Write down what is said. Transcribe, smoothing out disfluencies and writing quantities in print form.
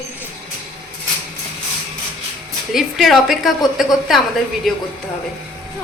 লিফটের অপেক্ষা করতে করতে আমাদের ভিডিও করতে হবে।